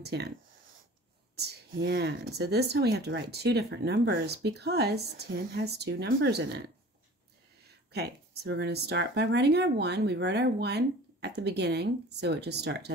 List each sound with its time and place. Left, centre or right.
0.0 s speech: right
1.3 s speech: right
7.9 s speech: right